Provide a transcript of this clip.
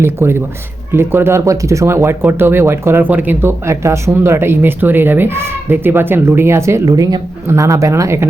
Click করে দিব। Click করে দেওয়ার পর কিছু সময় ওয়েট করতে হবে। ওয়েট করার পর কিন্তু একটা সুন্দর একটা ইমেজ তৈরি হয়ে যাবে। দেখতে পাচ্ছেন লোডিংয়ে আছে, লোডিং নানা ব্যানানা এখানে।